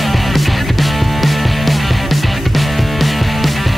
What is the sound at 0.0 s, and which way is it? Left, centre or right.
Music, centre.